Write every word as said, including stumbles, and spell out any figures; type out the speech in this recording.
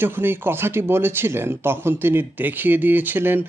যখন এই কথাটি বলেছিলেন, তখন তিনি দেখিয়ে দিয়েছিলেন।